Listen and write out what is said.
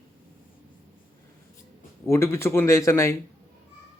OTP चुकून द्यायचा नाही.